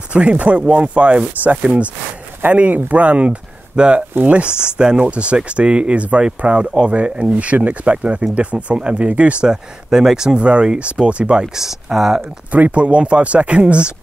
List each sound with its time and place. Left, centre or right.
0.1 s speech: right
9.5 s speech: centre
11.5 s speech: centre
12.5 s speech: right